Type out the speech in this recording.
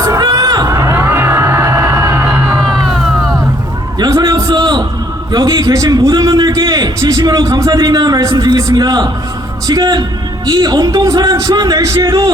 반갑습니다. 연설에 앞서 여기 계신 모든 분들께 진심으로 감사드린다는 말씀드리겠습니다. 지금 이 엄동설한 추운 날씨에도